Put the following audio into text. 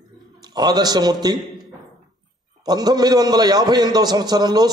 ఆదర్శమూర్తి. 1958వ సంవత్సరంలో.